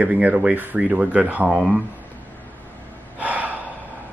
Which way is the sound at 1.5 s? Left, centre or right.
Centre.